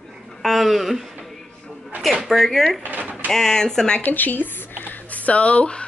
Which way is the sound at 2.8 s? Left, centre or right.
Right.